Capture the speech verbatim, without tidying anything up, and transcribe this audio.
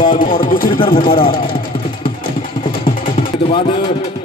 और दूसरी तरफ हमारा। तो बाद।